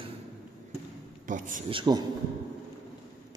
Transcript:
Pazzesco.